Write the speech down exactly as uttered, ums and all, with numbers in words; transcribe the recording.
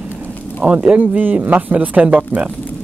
Und irgendwie macht mir das keinen Bock mehr.